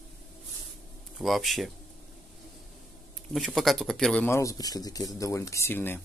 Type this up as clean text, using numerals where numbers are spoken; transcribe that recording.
Вообще. Ну, еще пока только первые морозы пришли, такие довольно-таки сильные.